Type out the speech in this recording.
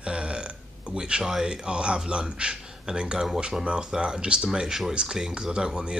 which I'll have lunch and then go and wash my mouth out, and just to make sure it's clean, because I don't want the